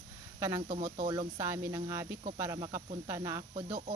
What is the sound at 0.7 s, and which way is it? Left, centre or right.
Speech, right.